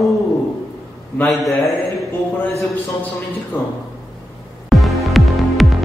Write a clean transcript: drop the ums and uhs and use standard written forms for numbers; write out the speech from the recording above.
Na ideia e pouco na execução, principalmente de campo.